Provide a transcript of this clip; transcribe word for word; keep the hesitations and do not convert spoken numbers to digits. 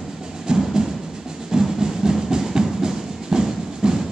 (no speech)